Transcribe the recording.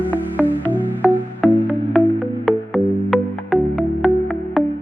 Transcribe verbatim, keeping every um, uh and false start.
(no speech)